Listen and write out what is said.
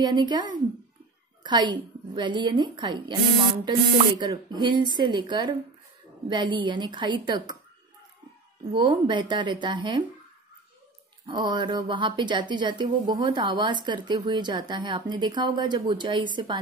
यानी क्या? खाई। वैली यानी खाई, यानी माउंटेन से लेकर, हिल से लेकर वैली यानी खाई तक वो बहता रहता है और वहां पे जाते जाते वो बहुत आवाज करते हुए जाता है। आपने देखा होगा, जब ऊंचाई से पानी।